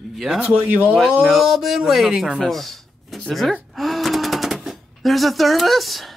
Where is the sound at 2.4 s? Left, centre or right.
Centre.